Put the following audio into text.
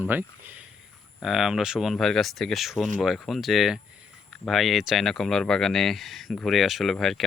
ভাই, আমরা সুমন ভাইয়ের কাছ থেকে শুনবো এখন যে ভাই এই চায়না কমলার বাগানে ঘুরে আসলে ভাইয়ের।